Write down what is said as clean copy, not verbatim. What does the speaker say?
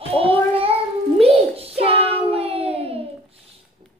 Or Meat Challenge.